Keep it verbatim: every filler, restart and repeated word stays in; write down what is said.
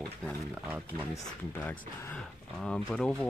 Than uh, the Mummy sleeping bags. Um, but overall,